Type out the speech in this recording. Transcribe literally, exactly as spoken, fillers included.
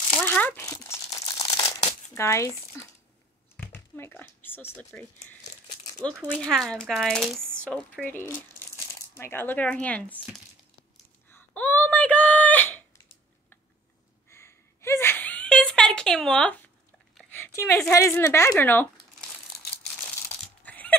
What happened? Guys. Oh my god, so slippery. Look who we have, guys. So pretty. Oh my god, look at our hands. Oh my god! His, his head came off. Team, his head is in the bag or no?